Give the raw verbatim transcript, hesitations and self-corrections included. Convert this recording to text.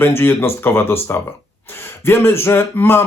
Będzie jednostkowa dostawa. Wiemy, że mamy.